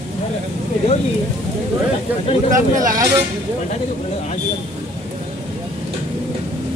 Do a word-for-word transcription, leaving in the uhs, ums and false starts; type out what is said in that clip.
में लगा दो।